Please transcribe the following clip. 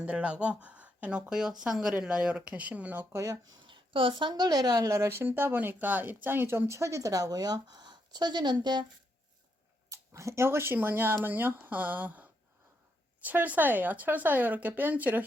만들라고 해놓고요. 상그릴라 이렇게 심어 놓고요. 그 상그릴라를 심다 보니까 입장이 좀 처지더라고요. 처지는데 이것이 뭐냐 하면요. 철사예요. 철사에 이렇게 벤치로.